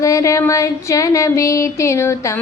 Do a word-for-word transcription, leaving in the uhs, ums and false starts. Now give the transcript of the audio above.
मज्जनभीतिनुतं।